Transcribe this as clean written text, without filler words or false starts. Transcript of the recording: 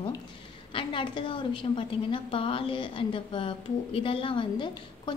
And அடுத்ததாக ஒரு விஷயம் பார்த்திங்கன்னா, பால் அந்த பூ இதெல்லாம் வந்து கொஞ்சம்.